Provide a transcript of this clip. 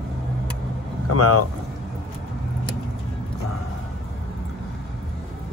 Come out.